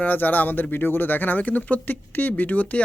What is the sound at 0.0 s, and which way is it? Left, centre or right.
Speech, left.